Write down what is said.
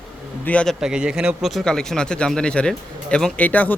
2000 টাকা। এখানেও প্রচুর কালেকশন আছে জামদানি শাড়ির। এবং এটা।